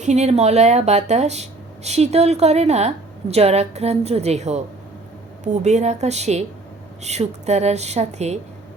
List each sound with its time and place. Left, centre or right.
0.0 s speech: right